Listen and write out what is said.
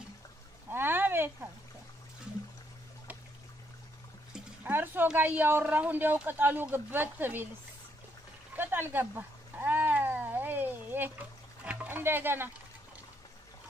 አቤት አቤት፣ እርሶ ጋር እያወራሁ እንዲያው ቅጠሉ ግበት ቢልስ ቅጠል ገባ። እንደገና።